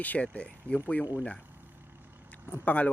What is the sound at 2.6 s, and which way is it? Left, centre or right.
Speech, left.